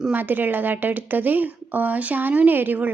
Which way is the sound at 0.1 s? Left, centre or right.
Right.